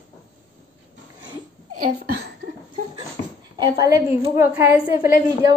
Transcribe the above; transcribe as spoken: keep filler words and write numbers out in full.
এফালে বিভুক ৰখাই আছে, এফালে ভিডিঅ'।